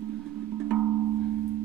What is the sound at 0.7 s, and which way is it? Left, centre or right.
Music, centre.